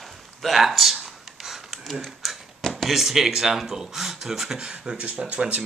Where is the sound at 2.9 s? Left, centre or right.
Centre.